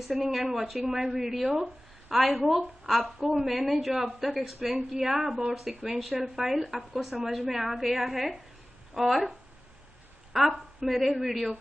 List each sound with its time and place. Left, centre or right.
0.1 s a woman's voice: centre
0.7 s a woman's voice: centre
10.3 s a woman's voice: centre